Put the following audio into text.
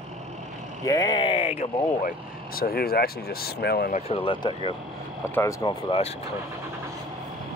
Yeah, good boy. So he was actually just smelling. I could have let that go. I thought he was going for the ice cream cone.